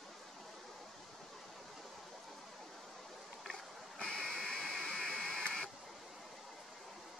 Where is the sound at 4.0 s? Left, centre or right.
Centre.